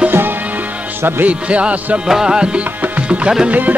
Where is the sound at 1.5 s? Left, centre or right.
Right.